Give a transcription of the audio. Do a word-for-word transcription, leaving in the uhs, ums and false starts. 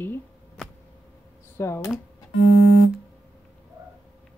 So.